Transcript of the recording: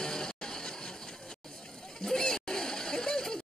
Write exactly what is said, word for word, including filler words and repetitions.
Good evening, and welcome.